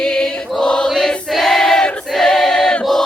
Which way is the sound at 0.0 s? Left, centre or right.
Left.